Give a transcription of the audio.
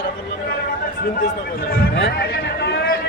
হ্যাঁ।